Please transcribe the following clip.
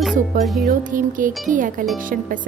Super hero theme cake की यह collection पसंद।